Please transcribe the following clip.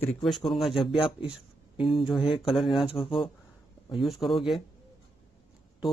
Request करूंगा, जब भी आप इन जो है कलर एनहांसर को यूज़ करोगे तो।